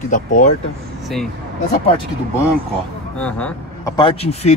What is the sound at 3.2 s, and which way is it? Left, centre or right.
Speech, centre.